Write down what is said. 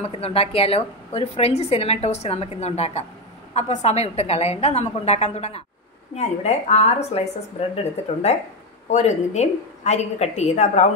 നമുക്കിന്നുണ്ടാക്കിയാലോ? ഒരു French cinnamon toast നമുക്കിന്നുണ്ടാക്കാം. അപ്പോൾ സമയം ഒട്ടും കളയണ്ട, നമുക്കുണ്ടാക്കാൻ തുടങ്ങാം. ഞാനിവിടെ 6 സ്ലൈസസ് ബ്രെഡ് എടുത്തിട്ടുണ്ട്. ഓരോന്നിന്റെയും അരിക് കട്ട് ചെയ്ത് ആ ബ്രൗൺ